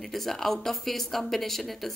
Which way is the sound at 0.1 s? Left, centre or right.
Centre.